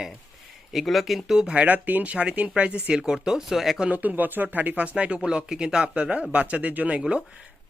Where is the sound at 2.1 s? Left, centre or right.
Right; by 3.7 s centre.